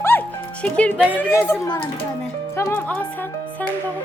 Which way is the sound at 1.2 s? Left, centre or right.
Left.